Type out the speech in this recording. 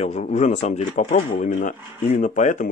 Я уже на самом деле попробовал, именно поэтому.